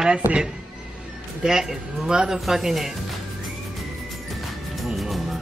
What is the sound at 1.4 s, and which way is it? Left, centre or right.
A man's voice, right.